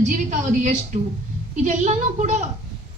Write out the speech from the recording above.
ಜೀವಿತಾವಧಿ ಎಷ್ಟು, ಇದೆಲ್ಲನೂ ಕೂಡ.